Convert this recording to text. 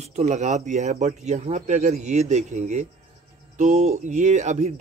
तो लगा दिया है, बट यहाँ पे अगर ये देखेंगे तो ये अभी।